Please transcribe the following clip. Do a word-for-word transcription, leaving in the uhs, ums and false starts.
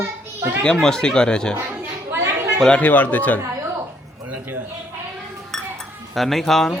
તો કેમ મસ્તી કરે છે? પલાઠી વાર દે, ચાલ. તાર નહીં ખાવાનું?